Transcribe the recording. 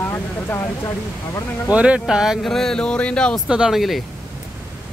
ഒരു ടാങ്കർ ലോറീന്റെ അവസ്ഥ ഇതാണെങ്കിലേ.